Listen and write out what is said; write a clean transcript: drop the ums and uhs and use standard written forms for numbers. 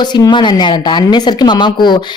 సిమ్మ అని అన్నాడంట. అనేసరికి మా అమ్మకు.